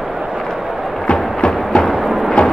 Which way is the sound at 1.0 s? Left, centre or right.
Left.